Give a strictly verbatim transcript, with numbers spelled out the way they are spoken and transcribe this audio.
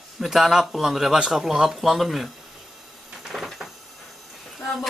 Bir tane hap kullandırıyor. Başka hap, hap kullandırmıyor. Ben.